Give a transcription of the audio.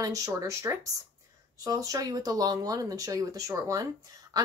In shorter strips. So I'll show you with the long one and then show you with the short one. I'm